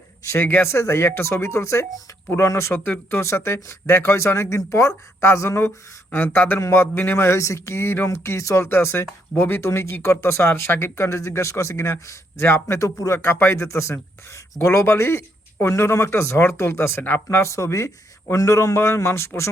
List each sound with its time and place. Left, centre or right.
0.3 s speech: left
2.8 s speech: left
6.1 s speech: left
6.6 s speech: left
7.3 s speech: left
12.8 s a man's voice: left
13.1 s a man's voice: left